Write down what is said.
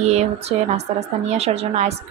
গিয়ে হচ্ছে নাস্তা টাস্তা নিয়ে আসার জন্য।